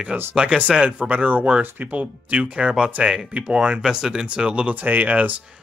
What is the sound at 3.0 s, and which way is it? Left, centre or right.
Speech, centre.